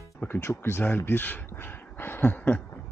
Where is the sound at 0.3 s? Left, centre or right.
Left.